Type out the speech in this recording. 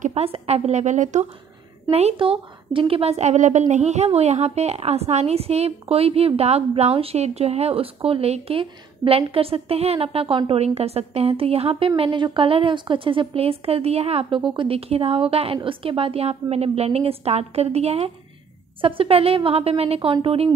के पास अवेलेबल है तो, नहीं तो जिनके पास अवेलेबल नहीं है वो यहाँ पे आसानी से कोई भी dark brown shade जो है उसको लेके ब्लेंड कर सकते हैं एंड अपना कॉन्टूरिंग कर सकते हैं। तो यहाँ पे मैंने जो कलर है उसको अच्छे से प्लेस कर दिया है, आप लोगों को दिख ही रहा होगा। एंड उसके बाद यहाँ पे मैंने ब्लेंडिंग स्टार्ट कर दिया है। सबसे पहले वहाँ पे मैंने कॉन्टूरिंग।